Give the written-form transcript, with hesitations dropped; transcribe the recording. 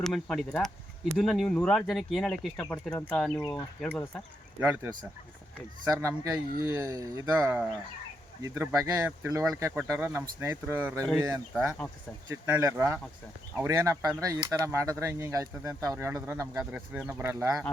Improvement ಮಾಡಿದ್ದೀರಾ. ಇದನ್ನ ನೀವು ನೂರಾರು ಜನಕ್ಕೆ ಏನು ಹೇಳಕ್ಕೆ ಇಷ್ಟಪಡ್ತೀರಾ ಅಂತ ನೀವು ಹೇಳ್ಬೋದಾ ಸರ್? ಹೇಳ್ತೀವಿ ಸರ್. ಸರ್, ನಮಗೆ ಇದ್ರ ಬಗ್ಗೆ ತಿಳುವಳಿಕೆ ಕೊಟ್ಟರು ನಮ್ಮ ಸ್ನೇಹಿತರು ರವಿ ಅಂತ. Okay sir. ಚಿಟ್ನಳ್ಳಿಯರು. Okay sir. ಅವ್ರೇನಪ್ಪ ಅಂದ್ರೆ ಈ ಥರ ಮಾಡಿದ್ರೆ ಹಿಂಗೆ ಹಿಂಗೆ ಆಯ್ತದೆ ಅಂತ ಅವ್ರು ಹೇಳಿದ್ರು. ನಮ್ಗೆ ಅದ್ರ ಹೆಸರು ಏನು ಬರಲ್ಲ.